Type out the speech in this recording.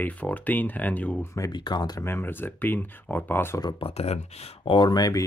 A14 and you maybe can't remember the PIN or password or pattern, or maybe